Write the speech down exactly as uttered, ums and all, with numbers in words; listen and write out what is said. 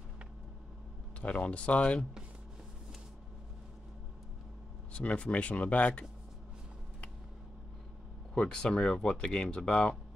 Title on the side. Some information on the back. Quick summary of what the game's about.